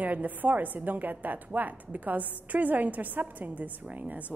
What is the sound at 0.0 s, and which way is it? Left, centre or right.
A woman's voice, right.